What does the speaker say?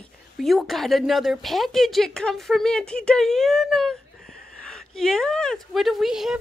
You got another package. It come from Auntie Diana. Yes. What do we have?